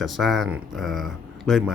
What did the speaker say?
จัดสร้าง เรื่อยมา